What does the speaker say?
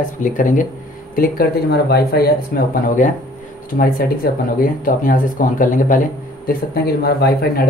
इस पर क्लिक करेंगे। क्लिक करते ही जो हमारा वाईफाई है इसमें ओपन हो गया है, तो जो हमारी सेटिंग्स ओपन हो गई है। तो आप यहाँ से इसको ऑन कर लेंगे। पहले देख सकते हैं कि जो हमारा वाईफाई।